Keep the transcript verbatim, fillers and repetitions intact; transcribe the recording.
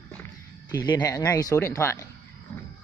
Thì liên hệ ngay số điện thoại.